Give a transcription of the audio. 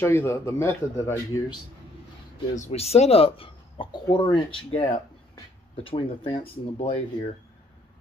Show you the method that I use is we set up a 1/4 inch gap between the fence and the blade here.